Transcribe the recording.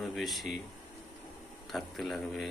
বেশি থাকতে লাগবে।